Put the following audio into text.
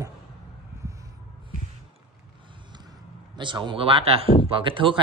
Nó sụ một cái bát ra và kích thước.